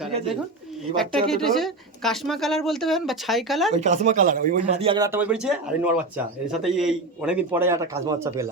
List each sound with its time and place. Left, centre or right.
1.3 s speech: centre
3.8 s speech: right